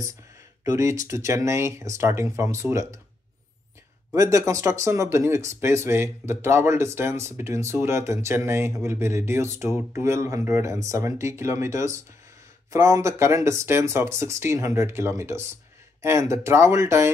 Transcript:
To reach to Chennai starting from Surat. With the construction of the new expressway, the travel distance between Surat and Chennai will be reduced to 1270 kilometers from the current distance of 1600 kilometers, and the travel time